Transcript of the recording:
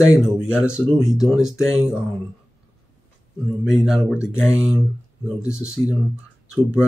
Thing though, we gotta salute. He doing his thing. You know, maybe not worth the game. You know, just to see them two brothers.